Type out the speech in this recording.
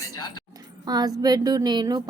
మా హస్బెండ్ నేను.